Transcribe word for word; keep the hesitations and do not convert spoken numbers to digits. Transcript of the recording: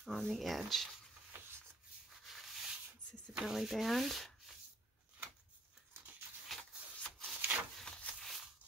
on the edge. This is the belly band.